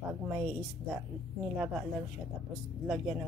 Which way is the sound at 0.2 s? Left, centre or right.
Centre.